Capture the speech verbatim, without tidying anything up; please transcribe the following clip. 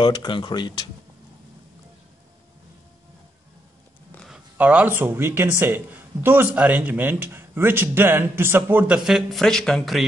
Concrete. Or also we can say those arrangement which done to support the fresh concrete.